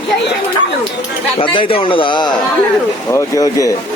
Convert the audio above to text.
పెద్ద అయితే ఉండదా? Okay okay.